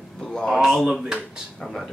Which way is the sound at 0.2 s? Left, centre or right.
Centre.